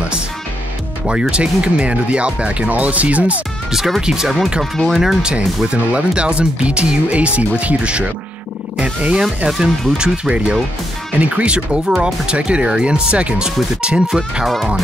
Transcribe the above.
While you're taking command of the Outback in all its seasons, Discover keeps everyone comfortable and entertained with an 11,000 BTU AC with heater strip, an AM/FM Bluetooth radio, and increase your overall protected area in seconds with a 10-foot power awning.